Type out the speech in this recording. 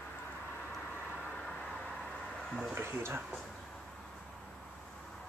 Water heater.